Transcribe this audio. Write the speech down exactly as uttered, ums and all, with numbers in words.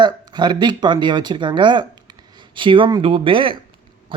ஹர்திக் பாண்டியா வச்சுருக்காங்க, சிவம் துபே.